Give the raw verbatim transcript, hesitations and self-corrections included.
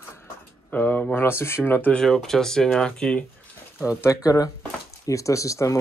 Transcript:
Uh, možná si všimnete, že občas je nějaký uh, tekr i v té systémové.